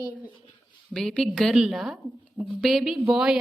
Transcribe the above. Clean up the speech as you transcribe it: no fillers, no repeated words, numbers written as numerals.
Baby girl, baby boy?